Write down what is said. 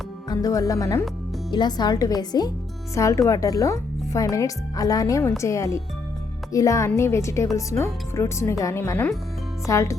అందువల్ల మనం ఇలా సాల్ట్ వేసి సాల్ట్ వాటర్లో 5 మినిట్స్ అలానే ఉంచేయాలి. ఇలా అన్ని వెజిటేబుల్స్ను ఫ్రూట్స్ను కానీ మనం సాల్ట్.